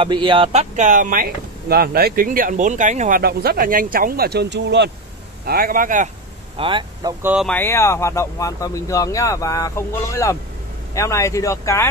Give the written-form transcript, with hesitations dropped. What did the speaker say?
Bị tắt máy. Vâng, đấy, kính điện 4 cánh hoạt động rất là nhanh chóng và trơn tru luôn. Đấy các bác ạ. Đấy, động cơ máy hoạt động hoàn toàn bình thường nhá và không có lỗi lầm. Em này thì được cái.